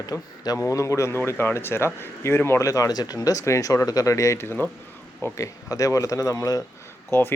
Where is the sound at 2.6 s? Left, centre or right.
Left.